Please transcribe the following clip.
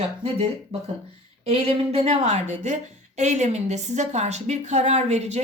Ne dedik? Bakın, eyleminde ne var dedi. Eyleminde size karşı bir karar verecek.